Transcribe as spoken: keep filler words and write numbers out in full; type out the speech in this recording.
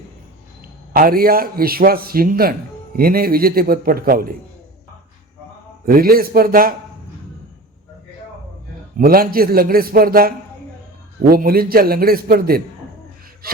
आर्या विश्वास हिंगण हिने विजेतेपद पटकावले. रिले स्पर्धा, मुलांची लंगडे स्पर्धा व मुलींच्या लंगडे स्पर्धेत.